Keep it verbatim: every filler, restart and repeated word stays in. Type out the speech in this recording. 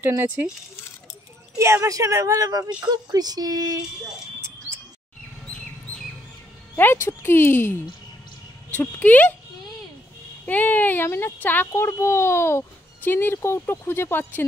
টেনেছি। কি আমার সোনা ভালো, আমি খুব খুশি। এই ছুটকি, ছুটকি, এই আমি না চা করব, চিনির কৌটো খুঁজে পাচ্ছি।